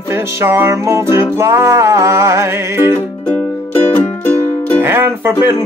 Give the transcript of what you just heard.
Fish are multiplied, and forbidden.